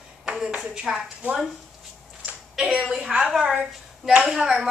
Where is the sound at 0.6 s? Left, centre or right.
Centre.